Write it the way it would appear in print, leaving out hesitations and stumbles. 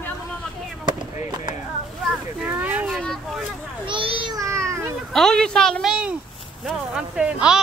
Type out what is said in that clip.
Oh, you talking to me? No, I'm saying. Oh.